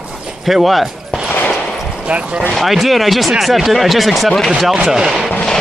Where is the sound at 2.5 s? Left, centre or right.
Centre.